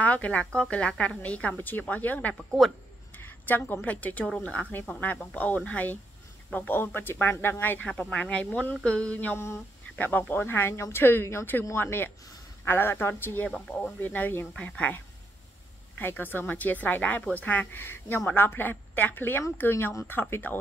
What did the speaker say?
កីឡាករកីឡាការិនីកម្ពុជារបស់យើងដែលប្រកួតចឹងកុំភ្លេចទៅចូលរួមទាំងអស់គ្នាផងដែរបងប្អូន។ ហើយបងប្អូនពិតជាបានដឹងហើយថាប្រហែលថ្ងៃមុនគឺខ្ញុំប្រាប់បងប្អូនថាខ្ញុំឈឺមាត់នេះឥឡូវអត់ទាន់ជាបងប្អូនវានៅរៀងផេះផេះហើយក៏សូមអធិស្ឋានដែរព្រោះថាខ្ញុំមកដល់ផ្ទះភ្លាមគឺខ្ញុំថតវីដេអូ។